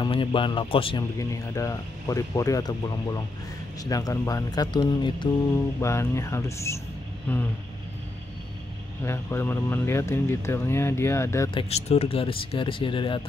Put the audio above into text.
Namanya bahan lakos yang begini, ada pori-pori atau bolong-bolong. Sedangkan bahan katun itu bahannya halus. Ya, kalau teman-teman lihat ini detailnya, dia ada tekstur garis-garis ya dari atas.